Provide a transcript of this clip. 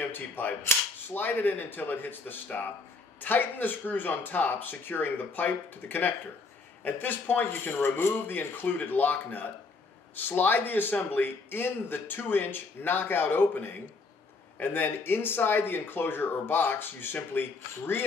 GMT pipe, slide it in until it hits the stop, tighten the screws on top, securing the pipe to the connector. At this point, you can remove the included locknut, slide the assembly in the 2-inch knockout opening, and then inside the enclosure or box, you simply